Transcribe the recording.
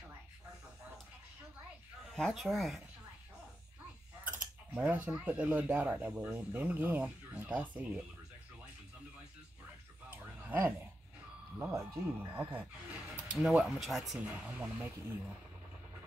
I tried. Maybe I shouldn't put that little dot out there, but then again, like I said, honey, Lord Jesus, okay. You know what? I'm gonna try 10. I want to make it even.